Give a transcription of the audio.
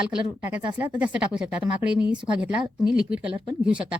Colour टाकायचा असला तर जास्त टाकू शकता. तर माकडे मी सुका घेतला, तुम्ही लिक्विड कलर पण घेऊ शकता.